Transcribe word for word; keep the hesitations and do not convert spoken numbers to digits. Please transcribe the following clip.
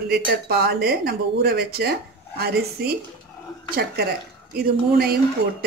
Litre பால், நம்ம ஊற வச்ச அரிசி, சர்க்கரை, இது மூணையும் போட்டு.